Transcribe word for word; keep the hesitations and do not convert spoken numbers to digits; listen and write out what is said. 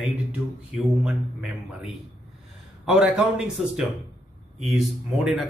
Made to human memory. Our accounting system is modern.